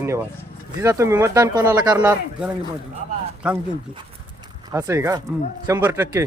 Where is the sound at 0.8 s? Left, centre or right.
Centre.